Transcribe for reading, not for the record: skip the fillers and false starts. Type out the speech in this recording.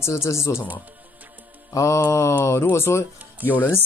这是做什么？哦，如果说有人。